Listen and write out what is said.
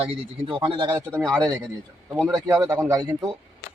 লাগিয়ে দিয়েছি, কিন্তু ওখানে দেখা যাচ্ছে তুমি আরে রেখে দিয়েছো। তো বন্ধুরা কী হবে, তখন গাড়ি কিন্তু